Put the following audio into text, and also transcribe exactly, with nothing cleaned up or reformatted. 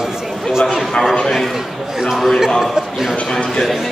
Electric powertrain. You're not worried about, you know, trying to get.